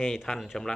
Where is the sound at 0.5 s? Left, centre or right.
Centre.